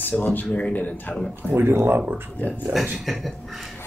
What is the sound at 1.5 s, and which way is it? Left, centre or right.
Speech, right.